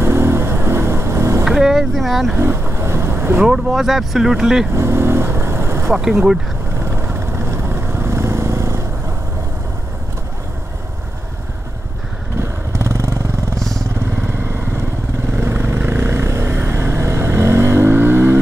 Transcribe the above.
Crazy man, road was absolutely fucking good.